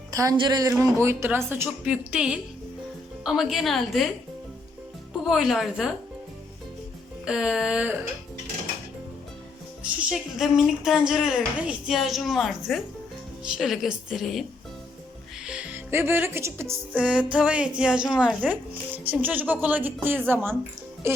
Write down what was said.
Tencerelerimin boyutları aslında çok büyük değil. Ama genelde bu boylarda şu şekilde minik tencerelere de ihtiyacım vardı. Şöyle göstereyim. Ve böyle küçük bir tavaya ihtiyacım vardı. Şimdi çocuk okula gittiği zaman,